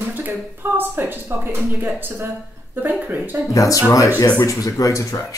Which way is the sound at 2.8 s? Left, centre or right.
Right.